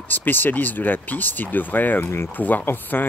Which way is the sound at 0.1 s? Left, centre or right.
Left.